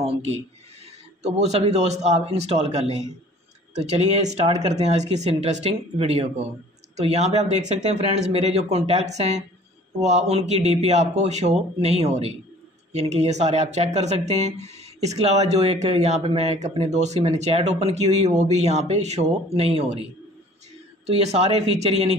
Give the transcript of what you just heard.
की, तो वो सभी दोस्त आप इंस्टॉल कर लें। तो चलिए स्टार्ट करते हैं आज की इस इंटरेस्टिंग वीडियो को। तो यहाँ पे आप देख सकते हैं फ्रेंड्स, मेरे जो कॉन्टैक्ट्स हैं वो उनकी डीपी आपको शो नहीं हो रही, यानी कि ये सारे आप चेक कर सकते हैं। इसके अलावा जो एक यहाँ पे मैं एक अपने दोस्त की मैंने चैट ओपन की हुई वो भी यहाँ पे शो नहीं हो रही। तो ये सारे फीचर यानी